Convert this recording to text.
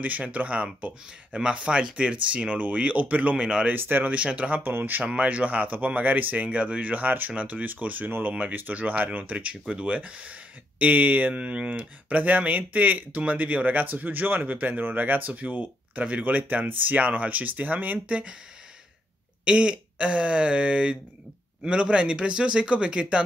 Di centrocampo, ma fa il terzino lui, o perlomeno all'esterno di centrocampo non ci ha mai giocato. Poi magari se è in grado di giocarci un altro discorso, io non l'ho mai visto giocare in un 3-5-2. E praticamente tu mandi via un ragazzo più giovane per prendere un ragazzo più, tra virgolette, anziano calcisticamente e me lo prendi in prestito secco perché tanto.